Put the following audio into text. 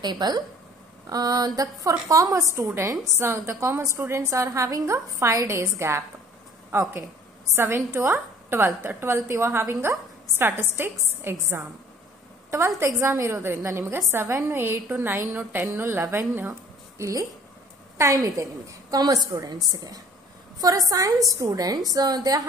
Table. For commerce students, the commerce students are having a 5 days gap. Okay, 7 to a 12th. 12th you are having a statistics exam. 12th exam ಇರೋದ್ರಿಂದ ನಿಮಗೆ 7, 8, 9, 10, 11 ಇಲ್ಲಿ time ಇದೆ ನಿಮಗೆ commerce ಸ್ಟೂಡೆಂಟ್ಸ್ಗೆ. For a science students, they